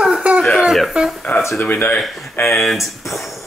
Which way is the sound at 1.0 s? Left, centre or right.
Centre.